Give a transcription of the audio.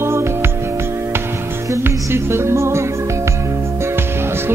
Che mi si fermò.